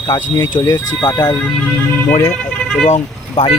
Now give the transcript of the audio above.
কাজ নিয়ে চলে এসেছি পাটার মোড়ে এবং বাড়ি।